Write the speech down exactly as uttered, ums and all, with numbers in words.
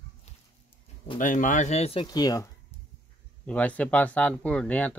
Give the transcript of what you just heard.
O da imagem é esse aqui, ó. E vai ser passado por dentro.